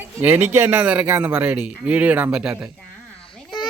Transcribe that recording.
എനിക്ക് എന്നാ തിരക്കാന്ന് പറയടി, വീഡിയോ ഇടാൻ പറ്റാത്ത. അവന്.